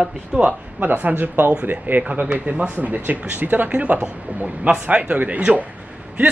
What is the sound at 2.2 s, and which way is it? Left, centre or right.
Speech, right.